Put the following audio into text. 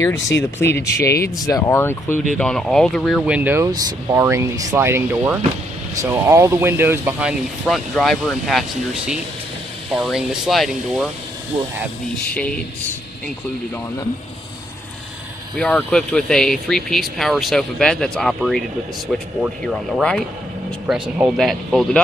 Here to see the pleated shades that are included on all the rear windows, barring the sliding door. So all the windows behind the front driver and passenger seat, barring the sliding door, will have these shades included on them. We are equipped with a three-piece power sofa bed that's operated with a switchboard here on the right. Just press and hold that to fold it up.